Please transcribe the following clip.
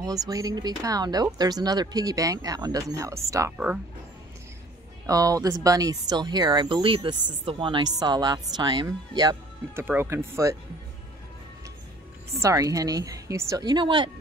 All is waiting to be found. Oh, there's another piggy bank. That one doesn't have a stopper. Oh, this bunny's still here. I believe this is the one I saw last time. Yep, with the broken foot. Sorry, Henny. You still, you know what?